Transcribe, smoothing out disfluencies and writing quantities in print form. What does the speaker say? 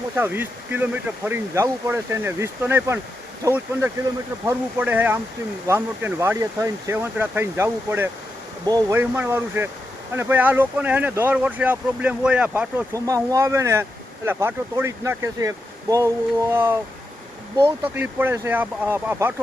ઓછા 20 કિલોમીટર ફરીને જવું પડે છે ને 20 તો નહીં પણ 14-15 કિલોમીટર ફરવું પડે છે. આમથી વામોટિયન વાડીએ થઈને સેવંત્રા થઈને જવું પડે. બહુ વહેમણવાળું છે. અને ભાઈ, આ લોકોને એને દર વર્ષે આ પ્રોબ્લેમ હોય. આ ભાઠો ચોમાસું આવે ને એટલે ભાઠો તોડી જ નાખે છે. બહુ બહુ તકલીફ પડે છે આ ભાઠો.